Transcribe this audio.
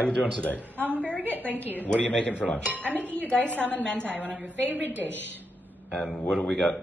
How are you doing today? I'm very good, thank you. What are you making for lunch? I'm making you guys salmon mentai, one of your favorite dish. And what do we got?